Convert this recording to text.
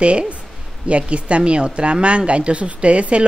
Y aquí está mi otra manga. Entonces ustedes se lo